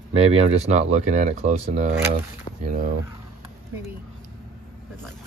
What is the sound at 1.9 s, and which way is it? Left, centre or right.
Speech, centre.